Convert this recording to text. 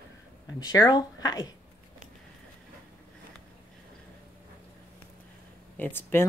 I'm Cheryl. Hi. It's been